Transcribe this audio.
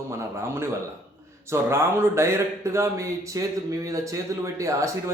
మన రాముని వల్ల. సో రాముడు డైరెక్ట్గా మీ మీద చేతులు పెట్టి.